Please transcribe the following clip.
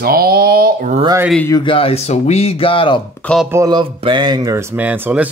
Alrighty, you guys. So we got a couple of bangers, man. So let's